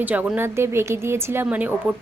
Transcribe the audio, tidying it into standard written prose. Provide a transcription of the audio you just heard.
জগন্নাথ দেব এঁকে দিয়েছিলাম, মানে ওপর।